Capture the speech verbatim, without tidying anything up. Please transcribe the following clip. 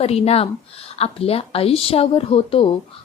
परिणाम आपल्या आयुष्यावर होतो.